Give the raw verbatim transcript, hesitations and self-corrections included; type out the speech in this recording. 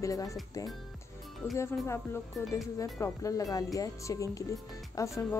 भी लगा सकते हैं। उसके बाद फ्रेंड्स आप लोग को देख सकते हैं प्रॉपलर लगा लिया है चेकिंग के लिए। अब फ्रेंड्स।